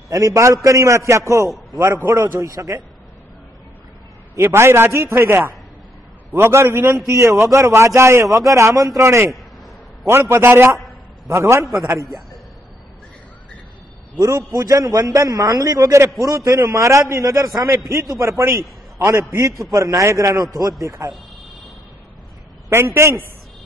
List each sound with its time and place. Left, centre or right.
0.1 s a man's voice: right
4.4 s a man's voice: right
7.1 s a man's voice: right
14.2 s a man's voice: right
22.7 s a man's voice: right